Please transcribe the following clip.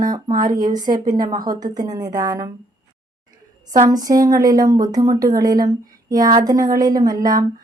മാർ യൗസേപ്പിന്റെ മഹത്വത്തിന് നിദാനം. സംശയങ്ങളിലും ബുദ്ധിമുട്ടുകളിലും യാതനകളിലുമെല്ലാം